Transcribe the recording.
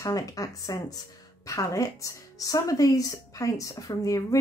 Metallic Accents palette. Some of these paints are from the